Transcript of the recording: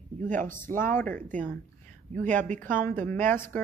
You have slaughtered them. You have become the massacre.